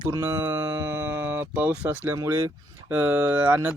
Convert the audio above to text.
पूर्ण पाऊस असल्यामुळे अन्न.